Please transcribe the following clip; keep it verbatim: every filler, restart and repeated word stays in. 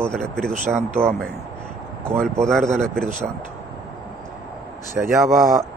Del Espíritu Santo. Amén. Con el poder del Espíritu Santo. Se hallaba.